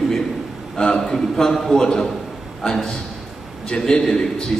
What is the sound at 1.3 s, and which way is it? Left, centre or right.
A man's voice, centre.